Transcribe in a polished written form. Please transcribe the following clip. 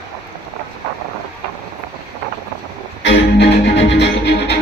(no speech)